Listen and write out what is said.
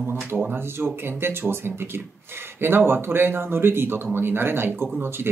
者と同じ条件で挑戦できる。ナオはトレーナーのルディと共に慣れない異国の地で。